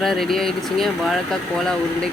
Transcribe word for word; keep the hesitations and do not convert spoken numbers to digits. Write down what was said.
Ready ஆகிடுச்சிங்க வாழைக்காய் Cola உருண்டை.